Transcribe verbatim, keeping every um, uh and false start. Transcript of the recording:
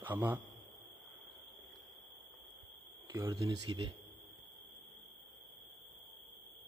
Ama gördüğünüz gibi.